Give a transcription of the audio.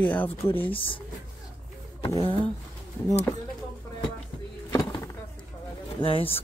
We have goodies. Yeah, look. Nice.